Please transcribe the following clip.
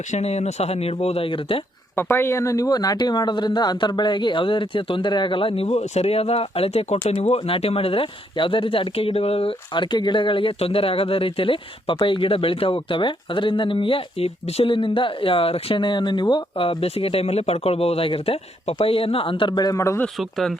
ರಕ್ಷಣೆಯನ್ನು ಸಹ ನೀಡಬಹುದಾಗಿರುತ್ತೆ. ಪಪ್ಪಾಯಿಯನ್ನು ನೀವು ನಾಟಿ ಮಾಡೋದ್ರಿಂದ ಅಂತರ್ಬೆಳೆಯಾಗಿ ಯಾವುದೇ ರೀತಿಯ ತೊಂದರೆ ಆಗಲ್ಲ. ನೀವು ಸರಿಯಾದ ಅಳತೆ ಕೊಟ್ಟು ನೀವು ನಾಟಿ ಮಾಡಿದರೆ ಯಾವುದೇ ರೀತಿ ಅಡಿಕೆ ಗಿಡಗಳಿಗೆ ತೊಂದರೆ ಆಗದ ರೀತಿಯಲ್ಲಿ ಪಪ್ಪಾಯಿ ಗಿಡ ಬೆಳೀತಾ ಹೋಗ್ತವೆ. ಅದರಿಂದ ನಿಮಗೆ ಈ ಬಿಸಿಲಿನಿಂದ ರಕ್ಷಣೆಯನ್ನು ನೀವು ಬೇಸಿಗೆ ಟೈಮಲ್ಲಿ ಪಡ್ಕೊಳ್ಬಹುದಾಗಿರುತ್ತೆ. ಪಪ್ಪಾಯಿಯನ್ನು ಅಂತರ್ಬೆಳೆ ಮಾಡೋದು ಸೂಕ್ತ ಅಂತ.